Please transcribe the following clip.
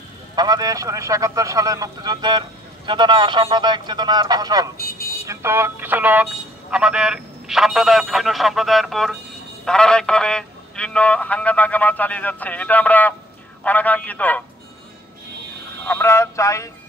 বাংলাদেশ 1971 সালের মুক্তিযুদ্ধের চেতনা অসাম্প্রদায়িক চেতনার ফসল, কিন্তু কিছু লোক আমাদের সম্প্রদায়, বিভিন্ন সম্প্রদায়ের উপর ধারাবাহিকভাবে বিভিন্ন হাঙ্গা দাঙ্গামা চালিয়ে যাচ্ছে। এটা আমরা অনাকাঙ্ক্ষিত। আমরা চাই।